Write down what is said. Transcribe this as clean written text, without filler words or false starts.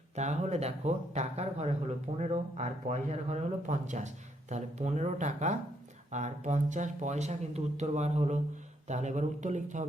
তাহলে দেখো টাকার ঘরে হলো 15 আর পয়সার ঘরে হলো 50, তাহলে 15 টাকা আর 50 পয়সা কিন্তু উত্তর বার হলো। তাহলে এবার উত্তর লিখতে হবে।